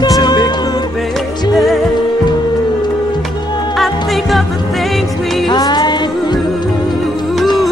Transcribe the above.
To be good, baby. I think of the things we used to do.